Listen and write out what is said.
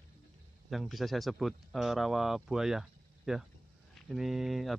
Yang bisa saya sebut rawa buaya ya. Ini.